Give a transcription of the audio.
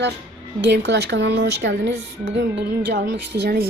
Game Clash kanalına hoş geldiniz. Bugün bulunca almak isteyeceğiniz